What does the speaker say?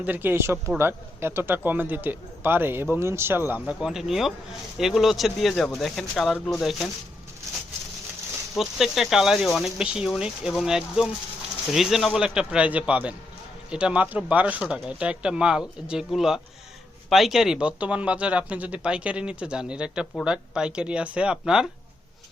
আপনাদেরকে এইসব প্রোডাক্ট এতটা কমে দিতে পারে এবং ইনশাল্লাহ আমরা কন্টিনিউ এগুলো হচ্ছে দিয়ে যাব। দেখেন কালারগুলো দেখেন, প্রত্যেকটা কালারই অনেক বেশি ইউনিক এবং একদম রিজনেবল একটা প্রাইজে পাবেন। এটা মাত্র 1200 টাকা। এটা একটা মাল যেগুলো পাইকারি বর্তমান বাজারে আপনি যদি পাইকারি নিতে যান, এটা একটা প্রোডাক্ট পাইকারি আছে আপনার।